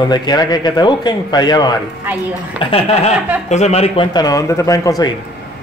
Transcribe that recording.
Donde quiera que te busquen, para allá va Mari. Allí va. Entonces, Mari, cuéntanos, ¿dónde te pueden conseguir?